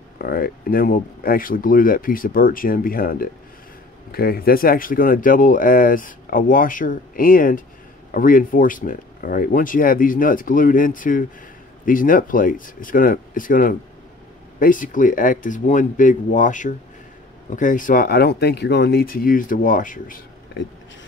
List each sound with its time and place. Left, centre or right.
0.2 s speech: left